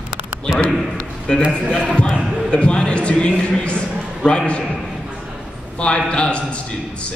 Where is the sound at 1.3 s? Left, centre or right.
Centre.